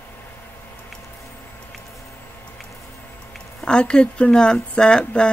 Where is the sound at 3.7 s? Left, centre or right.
Centre.